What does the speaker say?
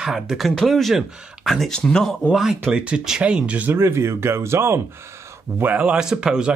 Had the conclusion, and it's not likely to change as the review goes on. Well, I suppose I